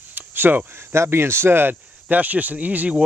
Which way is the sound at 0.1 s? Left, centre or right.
Right.